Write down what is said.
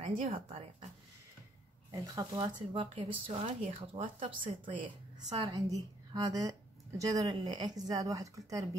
عندي بهالطريقة. الخطوات الباقية بالسؤال هي خطوات تبسيطية. صار عندي هذا جذر ال x زائد 1 كل تربيع.